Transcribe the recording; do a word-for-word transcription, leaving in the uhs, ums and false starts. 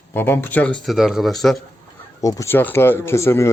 Babam bıçak istedi arkadaşlar. O bıçakla kesemiyor.